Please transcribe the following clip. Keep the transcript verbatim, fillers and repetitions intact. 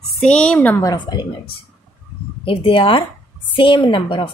same number of elements, if they are same number of.